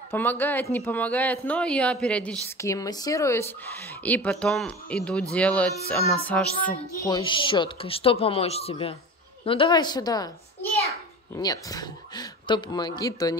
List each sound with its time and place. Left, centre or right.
0.1 s speech: centre
5.3 s music: centre
7.0 s a child's voice: centre